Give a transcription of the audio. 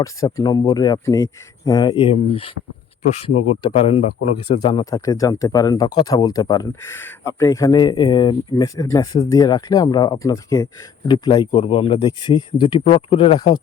WhatsApp নম্বরে আপনি প্রশ্ন করতে পারেন বা কোনো কিছু জানা থাকলে জানতে পারেন বা কথা বলতে পারেন। আপনি এখানে মেসেজ দিয়ে রাখলে আমরা আপনাকে রিপ্লাই করব। আমরা দেখছি দুটি প্লট করে রাখা।